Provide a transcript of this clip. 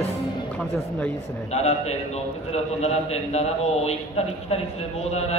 観戦するのはいいですね。 7.60と7.75を行ったり来たりするボーダーライン。